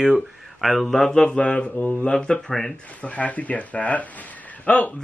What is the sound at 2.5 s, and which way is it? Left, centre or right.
Speech, centre.